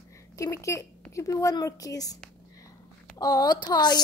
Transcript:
Give me one more kiss. Oh, tired.